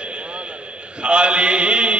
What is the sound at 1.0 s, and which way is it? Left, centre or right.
Mantra, right.